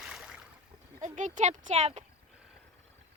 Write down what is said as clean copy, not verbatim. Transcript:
Chap chap.